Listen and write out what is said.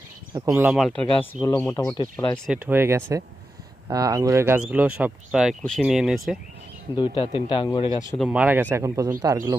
কমলা মালটার গাছগুলো মোটামুটি প্রায় সেট হয়ে গেছে। আঙ্গুরের গাছগুলো সব প্রায় কুশি নিয়ে নিয়েছে। দুইটা তিনটা আঙ্গুরের গাছ শুধু মারা গেছে এখন পর্যন্ত, আরগুলো।